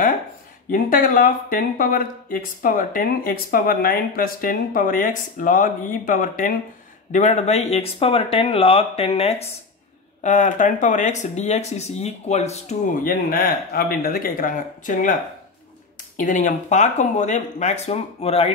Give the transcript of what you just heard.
Integral of 10 power x power 10 x power 9 plus 10 power x log e power 10 divided by x power 10 log 10x 10 power x dx is equals to என்ன அப்படின்றது கேட்குறாங்க. சரிங்களா? இதை நீங்கள் பார்க்கும்போதே maximum ஒரு